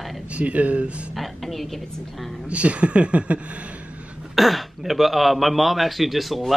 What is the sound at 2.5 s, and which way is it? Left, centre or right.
Speech, right.